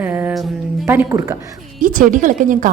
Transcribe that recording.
പനിക്കുറുക്ക. ഈ ചെടികളൊക്കെ ഞാൻ